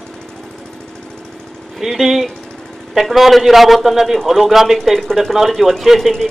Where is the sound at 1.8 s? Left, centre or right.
Centre.